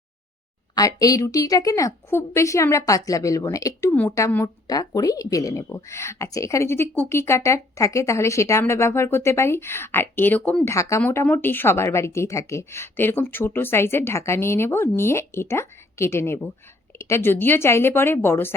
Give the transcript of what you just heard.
আর এই রুটিটাকে না খুব বেশি আমরা পাতলা বেলবো না, একটু মোটা মোটা করেই বেলে নেব। আচ্ছা, এখানে যদি কুকি কাটার থাকে তাহলে সেটা আমরা ব্যবহার করতে পারি। আর এরকম ঢাকা মোটামুটি সবার বাড়িতেই থাকে, তো এরকম ছোট সাইজের ঢাকা নিয়ে নেব, নিয়ে এটা কেটে নেব। এটা যদিও চাইলে পরে বড়।